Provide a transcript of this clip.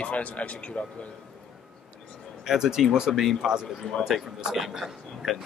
Defense and execute our play. As a team, what's the main positive you want to take from this game?